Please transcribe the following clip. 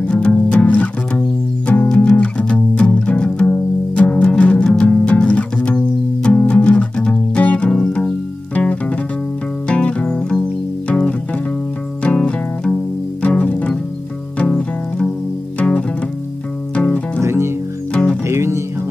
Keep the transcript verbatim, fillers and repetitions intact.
Venir et unir.